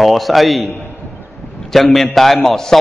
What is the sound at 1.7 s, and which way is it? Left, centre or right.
A man's voice, centre.